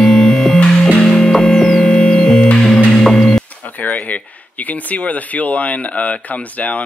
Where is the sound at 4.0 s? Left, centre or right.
Left.